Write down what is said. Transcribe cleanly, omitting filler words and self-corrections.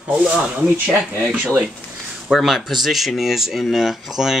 Hold on, let me check, actually, where my position is in clan.